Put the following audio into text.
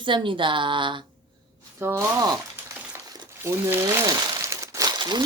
집사입니다. 저 오늘.